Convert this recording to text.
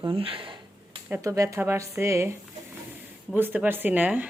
এখন এত ব্যথা বাড়ছে, বুঝতে পারছি না।